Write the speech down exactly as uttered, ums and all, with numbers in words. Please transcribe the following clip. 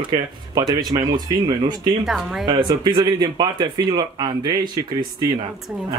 Că poate aveți și mai mulți fini, noi nu știm. Da, mai... Surpriza vine din partea finilor Andrei și Cristina. Mulțumim.